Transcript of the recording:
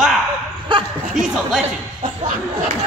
Wow, he's a legend.